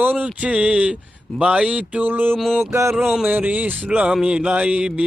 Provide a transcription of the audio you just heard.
করছি বাইতুল মোকাররমের ইসলামী লাইব্রেরি।